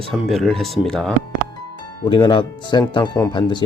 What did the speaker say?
선별을 했습니다. 우리나라 생땅콩은 반드시